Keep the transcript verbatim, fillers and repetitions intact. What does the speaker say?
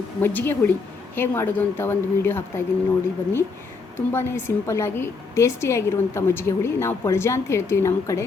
ಮಜ್ಜಿಗೆ ಹುಳಿ ಹೇಗೆ ಮಾಡೋದು ಅಂತ ಒಂದು ವೀಡಿಯೋ ಹಾಕ್ತಾಯಿದ್ದೀನಿ, ನೋಡಿ ಬನ್ನಿ. ತುಂಬಾ ಸಿಂಪಲ್ಲಾಗಿ ಟೇಸ್ಟಿಯಾಗಿರುವಂಥ ಮಜ್ಜಿಗೆ ಹುಳಿ. ನಾವು ಪೊಳಜ ಅಂತ ಹೇಳ್ತೀವಿ ನಮ್ಮ ಕಡೆ.